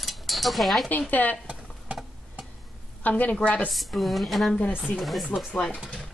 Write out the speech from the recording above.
Okay, I think that I'm going to grab a spoon and I'm going to see what this looks like.